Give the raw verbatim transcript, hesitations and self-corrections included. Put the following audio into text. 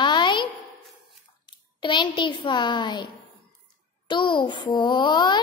Twenty five, two four.